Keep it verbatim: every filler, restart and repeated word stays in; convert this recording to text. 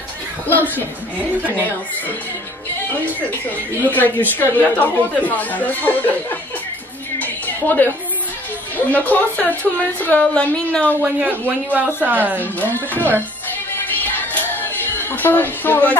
Lotion. And nails. Oh, you said so. You look like you're struggling. You have to hold it, Mom. Just hold it. Hold it. Nicole said two minutes ago, let me know when you're when you outside. Yes, for sure. I feel like